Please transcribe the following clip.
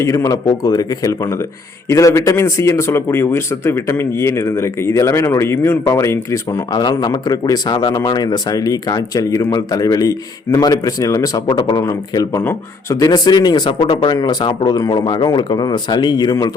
இருமலை போக்குவதற்கு ஹெல்ப் பண்ணுது. இதில் விட்டமின் சி என்று சொல்லக்கூடிய உயிர் சத்து, விட்டமின் ஏ இருந்திருக்கு. இது எல்லாமே நம்மளோட இம்யூன் பவரை இன்க்ரீஸ் பண்ணும். அதனால் நமக்கு இருக்கக்கூடிய சாதாரணமான இந்த சளி, காய்ச்சல், இருமல், தலைவலி இந்த மாதிரி பிரச்சனை எல்லாமே சப்போட்டா பழம் நமக்கு ஹெல்ப் பண்ணும். ஸோ தினசரி நீங்கள் சப்போட்டா பழங்களை சாப்பிடுவதன் மூலமாக உங்களுக்கு வந்து அந்த சளி, இருமல்